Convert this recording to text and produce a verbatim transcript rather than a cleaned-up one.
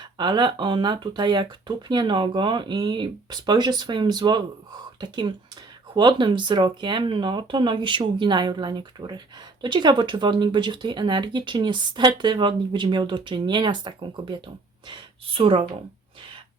Ale ona tutaj jak tupnie nogą i spojrzy swoim zło, takim chłodnym wzrokiem, no to nogi się uginają dla niektórych. To ciekawe, czy wodnik będzie w tej energii, czy niestety wodnik będzie miał do czynienia z taką kobietą surową.